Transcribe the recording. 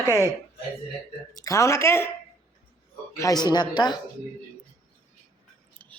কে খাও না কে? খাইছি না একটা।